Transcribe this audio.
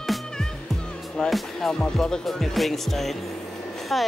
Like how my brother got me a greenstone. Hi.